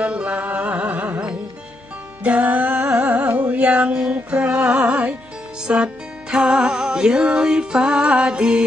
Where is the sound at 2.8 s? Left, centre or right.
Centre.